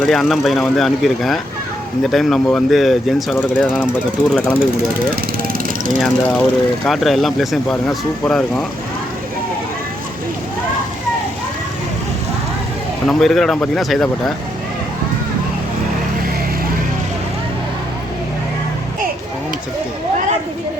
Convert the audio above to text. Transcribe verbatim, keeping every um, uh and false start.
Already அண்ணன் பையனை வந்து அனுப்பியிருக்கேன். இந்த டைம் நம்ம வந்து ஜென்ஸ் அலோடு கிடையாது, அதனால் நம்ம இந்த டூரில் கலந்துக்க முடியாது. நீங்கள் அந்த அவர் காட்டுற எல்லா பிளேஸையும் பாருங்கள், சூப்பராக இருக்கும். இப்போ நம்ம இருக்கிற இடம் பார்த்தீங்கன்னா சைதாப்பேட்டை. ஓம் சக்தி.